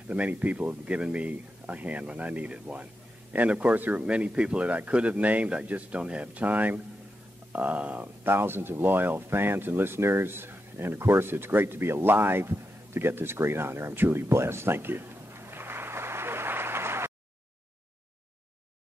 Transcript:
The many people have given me a hand when I needed one. And, of course, there are many people that I could have named. I just don't have time. Thousands of loyal fans and listeners. And, of course, it's great to be alive to get this great honor. I'm truly blessed. Thank you.